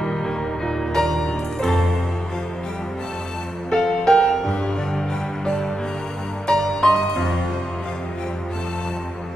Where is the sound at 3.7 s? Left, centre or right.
Centre.